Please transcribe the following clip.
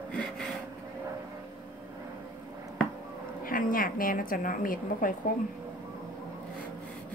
หั่นยากแน่นะจ๊ะเนาะ มีดบ่ค่อยคม